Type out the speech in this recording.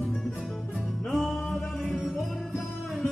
Nada me importa.